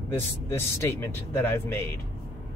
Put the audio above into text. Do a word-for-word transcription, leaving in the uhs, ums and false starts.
This, this statement that I've made.